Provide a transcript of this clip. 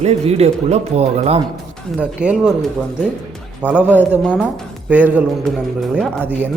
வீடியோக்குள்ளே போகலாம். இந்த கேழ்வரகுக்கு வந்து பல விதமான பெயர்கள் உண்டு நண்பர்களே. அது என்ன?